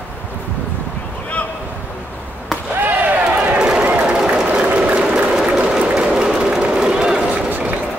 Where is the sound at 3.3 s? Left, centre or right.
Right.